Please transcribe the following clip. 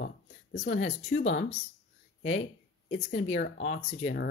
This one has two bumps, okay? It's going to be our oxygen or